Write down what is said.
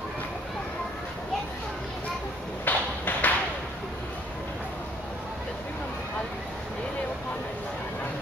Da drüben haben sie gerade mit Schneeleoparden eine neue Anlage.